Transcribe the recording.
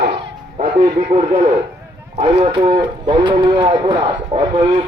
তাতে বিপজ্জনক, আইনত দণ্ডনীয় অপরাধ। অতএব।